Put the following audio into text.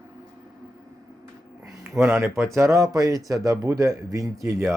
Вона не поцарапається, да буде вентиляція.